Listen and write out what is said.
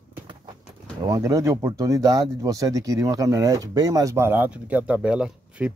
É uma grande oportunidade de você adquirir uma caminhonete bem mais barata do que a tabela FIPE.